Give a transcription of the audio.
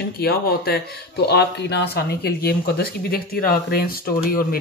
किया हुआ होता है, तो आपकी ना आसानी के लिए मुकद्दस की भी देखती रहा करें स्टोरी और मेरी।